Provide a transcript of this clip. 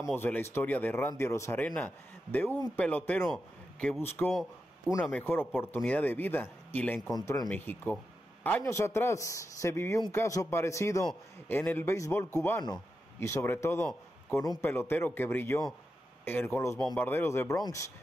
De la historia de Randy Arozarena, de un pelotero que buscó una mejor oportunidad de vida y la encontró en México. Años atrás se vivió un caso parecido en el béisbol cubano y sobre todo con un pelotero que brilló con los Bombarderos de Bronx.